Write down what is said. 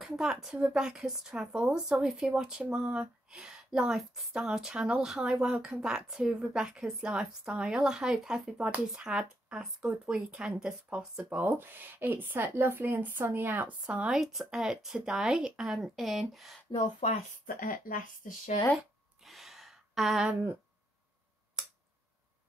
Welcome back to Rebecca's Travels, or if you're watching my lifestyle channel, hi, welcome back to Rebecca's Lifestyle. I hope everybody's had as good weekend as possible. It's lovely and sunny outside today in northwest Leicestershire.